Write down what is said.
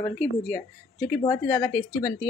की भुजिया, जो कि बहुत ही ज़्यादा टेस्टी बनती है।